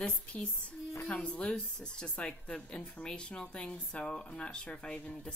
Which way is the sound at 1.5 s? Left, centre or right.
Centre.